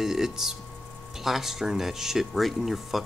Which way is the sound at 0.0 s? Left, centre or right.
Centre.